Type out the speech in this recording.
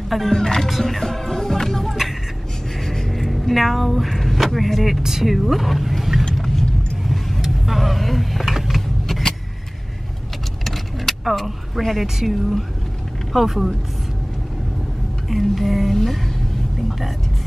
Other than that, no. Now we're headed to Whole Foods, and then I think that's